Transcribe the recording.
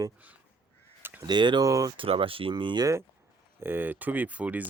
Rero turabashimiye, tubipfuriza.